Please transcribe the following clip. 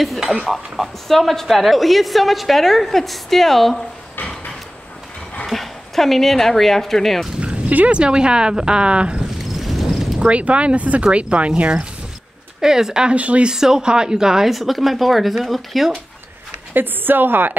Is so much better. He is so much better, but still coming in every afternoon. Did you guys know we have grapevine? This is a grapevine here. It is actually so hot, you guys. Look at my board. Doesn't it look cute? It's so hot.